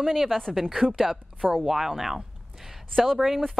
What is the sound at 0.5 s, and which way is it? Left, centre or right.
Speech, centre.